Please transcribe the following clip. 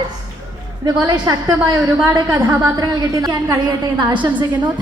ഇതുപോലെ ശക്തമായ ഒരുപാട് കഥാപാത്രങ്ങൾ കിട്ടിക്കാൻ കഴിയട്ടെ എന്ന് ആശംസിക്കുന്നു.